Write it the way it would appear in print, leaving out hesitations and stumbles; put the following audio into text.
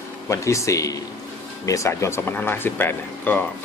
วันที่ 4 เมษายน 2558 เนี่ยก็